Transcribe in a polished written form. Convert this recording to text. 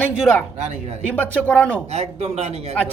জোড়া। Running running. ডিম বাচ্চা করানো। একদম রানিং।